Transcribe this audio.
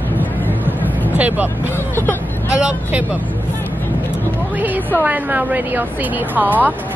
Kebab. I love kebab. Here's the landmark Radio City Hall.